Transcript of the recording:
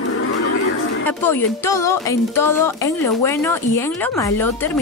Todo lo que ella hace. Apoyo en todo, en todo, en lo bueno y en lo malo.